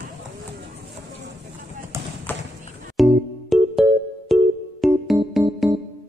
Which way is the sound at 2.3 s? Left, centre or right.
Centre.